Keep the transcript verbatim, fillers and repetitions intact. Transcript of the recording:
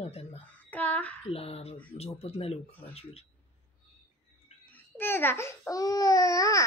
त्यांना का? ला झोपत नाही लवकर राजवीर. ते.